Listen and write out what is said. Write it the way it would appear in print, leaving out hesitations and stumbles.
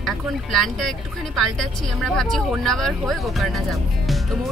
এখন প্ল্যানটা একটুখানি পাল্টাচ্ছি, আমরা ভাবছি হোন্নাভার হয়ে গোকর্ণা যাব। তো।